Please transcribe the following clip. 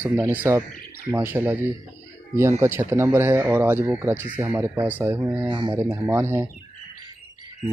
समदानी साहब माशाल्लाह जी, ये उनका 76 नंबर है और आज वो कराची से हमारे पास आए हुए हैं, हमारे मेहमान हैं।